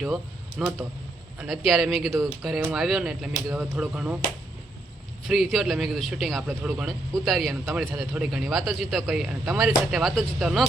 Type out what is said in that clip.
નહોતો. અને અત્યારે મેં કીધું ઘરે હું આવ્યો ને એટલે મેં કીધું હવે થોડું ઘણું ફ્રી થયો, એટલે મેં કીધું શૂટિંગ આપણે થોડું ઘણું ઉતારીએ અને તમારી સાથે થોડી ઘણી વાતોચીતો કરી. અને તમારી સાથે વાતોચીતો ન